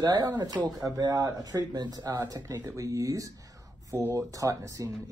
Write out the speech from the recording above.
Today I'm going to talk about a treatment technique that we use for tightness in